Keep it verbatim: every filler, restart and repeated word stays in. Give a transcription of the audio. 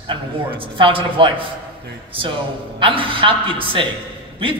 And rewards, the fountain of life. So I'm happy to say we've